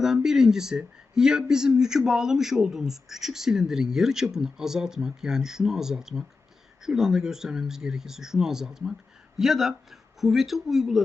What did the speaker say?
Birincisi ya bizim yükü bağlamış olduğumuz küçük silindirin yarıçapını azaltmak, yani şunu azaltmak, şuradan da göstermemiz gerekirse şunu azaltmak ya da kuvveti uyguladığımız